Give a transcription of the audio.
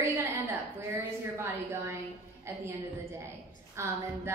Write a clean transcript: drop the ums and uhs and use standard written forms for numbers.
Are you going to end up? Where is your body going at the end of the day? And